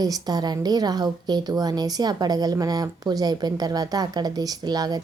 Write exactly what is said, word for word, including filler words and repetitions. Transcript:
ఇస్తారండి, రాహు కేతు అనేసి. ఆ పడగలు మన పూజ అయిపోయిన తర్వాత అక్కడ దిష్టిలాగా.